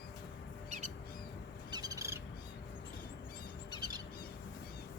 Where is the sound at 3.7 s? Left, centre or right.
Centre.